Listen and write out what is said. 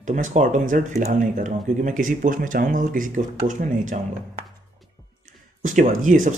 तो मैं इसको ऑटो इंसर्ट फिलहाल नहीं कर रहा हूँ, क्योंकि मैं किसी पोस्ट में चाहूँगा और किसी पोस्ट में नहीं चाहूँगा। उसके बाद ये सबसे